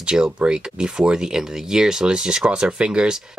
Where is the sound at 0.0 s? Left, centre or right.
Right.